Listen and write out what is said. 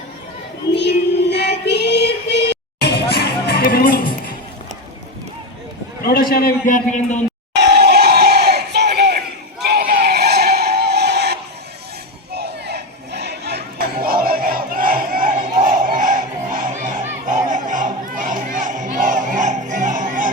ನಿನ್ನ ಕೀರ್ತಿ. ಪ್ರೌಢಶಾಲೆ ವಿದ್ಯಾರ್ಥಿಗಳಿಂದ ಒಂದು.